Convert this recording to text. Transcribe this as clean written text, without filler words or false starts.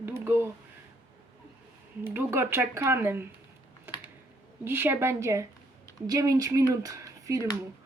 Długo, długo czekanym. Dzisiaj będzie 9 minut filmu.